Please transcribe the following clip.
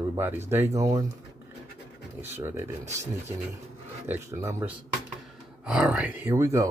Everybody's day going. Make sure they didn't sneak any extra numbers. All right, here we go.